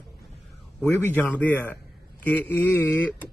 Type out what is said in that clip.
اوہ ایہہ وی جاندے آ کہ ایہہ۔